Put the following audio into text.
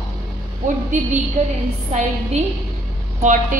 Put the beaker inside the hot